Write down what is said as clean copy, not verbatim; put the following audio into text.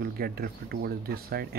Will get drifted towards this side.